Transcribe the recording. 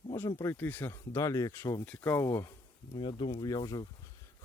Можемо пройтися далі, якщо вам цікаво. Ну, я думаю, я вже.